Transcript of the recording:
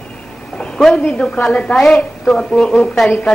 कोई भी दुख हालत आए तो अपनी इंक्वायरी कर।